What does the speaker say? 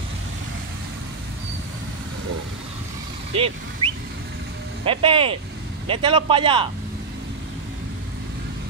Sí. Pepe, mételo para allá.